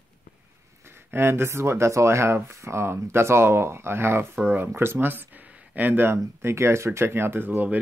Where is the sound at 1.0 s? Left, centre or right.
Right.